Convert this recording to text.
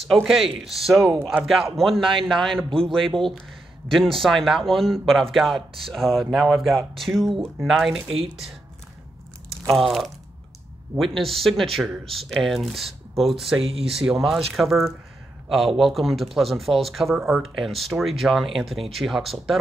Okay, so I've got 199, a blue label. Didn't sign that one, but I've got, now I've got 298 witness signatures, and both say EC homage cover. Welcome to Pleasant Falls cover art and story, John Anthony Cihak.